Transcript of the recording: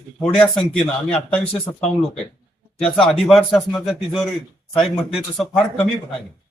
थोड्या संख्येनं आम्ही 2857 लोक आहेत, ज्याचा अधिभार शासनाच्या तिजोरी साहेब म्हटले तसं फार कमी आहे.